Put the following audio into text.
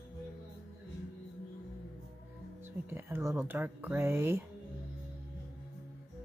So we can add a little dark gray.